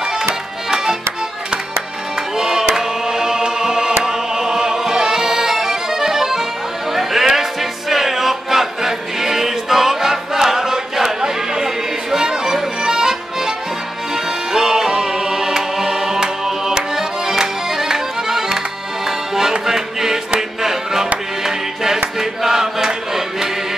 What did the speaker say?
Εσύ είσαι ο καθρέφτης το καθαρό γυαλί που φεύγει στην Ευρώπη και στην Αμερική.